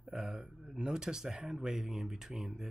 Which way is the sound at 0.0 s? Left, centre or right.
Centre.